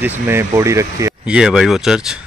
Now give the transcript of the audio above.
जिसमें बॉडी रखी है। ये है भाई वो चर्च।